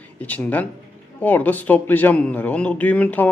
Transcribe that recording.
İçinden. Orada stoplayacağım bunları. Onu düğümün tamamı.